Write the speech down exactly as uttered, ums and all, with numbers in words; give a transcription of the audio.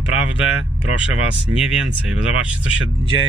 Naprawdę, proszę was, nie więcej, bo zobaczcie, co się dzieje.